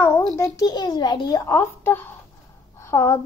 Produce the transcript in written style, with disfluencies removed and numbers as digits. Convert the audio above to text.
Now the tea is ready. Off the hob.